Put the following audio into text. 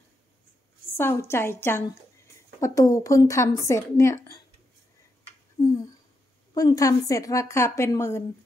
เศร้าใจจัง ประตูเพิ่งทำเสร็จเนี่ย เพิ่งทำเสร็จราคาเป็นหมื่น